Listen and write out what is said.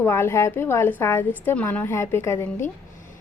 వాళ్ళు హ్యాపీ, వాళ్ళు సాధిస్తే మనం హ్యాపీ కదండి.